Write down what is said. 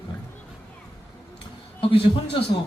하고 이제 혼자서.